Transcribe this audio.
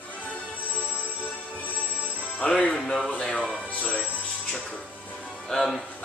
I don't even know what they are, so just chuck it.